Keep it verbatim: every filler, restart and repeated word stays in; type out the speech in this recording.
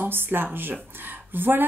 Sens large. Voilà.